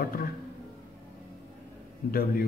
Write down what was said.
Water, W.